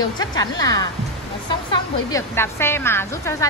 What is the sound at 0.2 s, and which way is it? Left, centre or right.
Speech, centre.